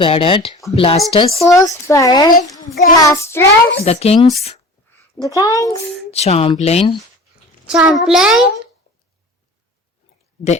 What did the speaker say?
Bedded Blastus, Whose bedded Blastus, the king's the king's chamberlain, chamberlain, the